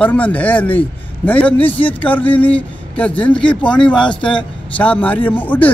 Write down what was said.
परमंद है नहीं। नहीं निश्चित कर दीनी कि जिंदगी पानी वास्ते साहब मारी हम उड़े।